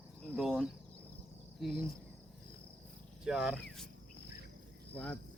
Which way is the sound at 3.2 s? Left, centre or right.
Centre.